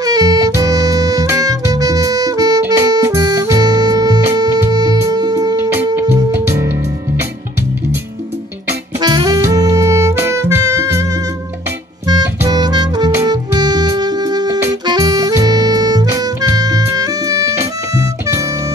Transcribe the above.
(no speech)